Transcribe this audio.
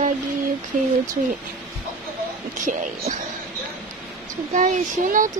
Lagi. Okay, let's wait. Okay. So guys, you know.